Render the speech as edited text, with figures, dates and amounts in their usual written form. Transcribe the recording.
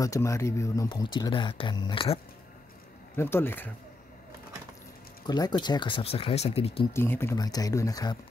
เราจะมารีวิวนมผงจิตรลดากันนะครับ เริ่มต้นเลยครับ กดไลค์กดแชร์กด Subscribe สั่นกระดิ่งกิ๊งๆให้เป็นกำลังใจด้วยนะครับ